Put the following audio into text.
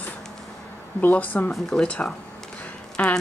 Blossom Glitter. And